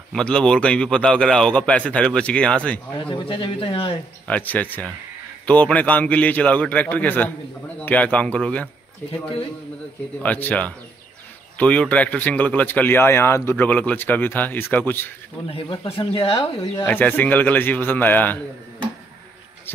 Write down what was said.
मतलब और कहीं भी पता वगैरह होगा, पैसे थारे बच गए यहाँ से। पैसे बचे जब तो यहाँ आए। अच्छा, तो अपने काम के लिए चलाओगे ट्रैक्टर कैसे? क्या काम करोगे? खेती। अच्छा, तो ये tractor single clutch का लिया, यहाँ डबल क्लच का भी था, इसका कुछ वो नहीं बस पसंद नहीं आया। अच्छा, सिंगल क्लच ही पसंद आया।